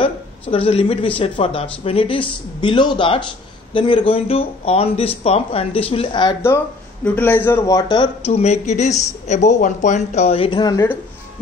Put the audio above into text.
So there's a limit we set for that. So when it is below that, then we are going to on this pump, and this will add the neutralizer water to make it is above 1.800.